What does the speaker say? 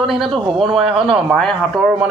নিচিনাতো হ'ব নোৱাৰে, হয় নহয়? মায়ে হাতৰ মানে।